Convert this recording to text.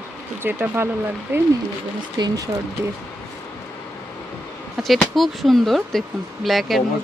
তো যেটা ভালো লাগবে নিয়ে নেবেন স্ক্রিনশট দিয়ে। আচ্ছা, এটা খুব সুন্দর দেখুন, ব্ল্যাকের মধ্যে।